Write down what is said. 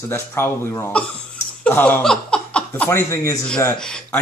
So that's probably wrong. The funny thing is that I